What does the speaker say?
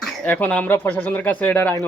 এখন আমরা প্রশাসনের কাছে এটার আইন।